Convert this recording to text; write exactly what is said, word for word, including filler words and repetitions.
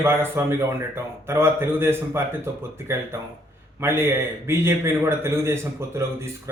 భాగస్వామిగా ఉండటం, తర్వాత తెలుగుదేశం పార్టీతో పొత్తుకెళ్ళటం, మళ్ళీ బీజేపీని కూడా తెలుగుదేశం పొత్తులోకి తీసుకురా.